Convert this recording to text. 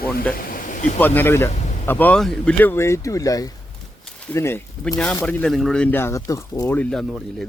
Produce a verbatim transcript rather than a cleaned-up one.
ഉണ്ട് ഇപ്പോൾ നിലവിൽ. അപ്പോൾ വലിയ വെയിറ്റും ഇല്ല ഇതിനെ. ഇപ്പം ഞാൻ പറഞ്ഞില്ലേ നിങ്ങളോട്, ഇതിന്റെ അകത്ത് ഹോളില്ല എന്ന് പറഞ്ഞില്ലേ?